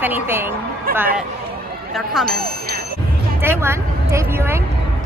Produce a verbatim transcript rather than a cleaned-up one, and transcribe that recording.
Anything, but they're coming. Day one, debuting.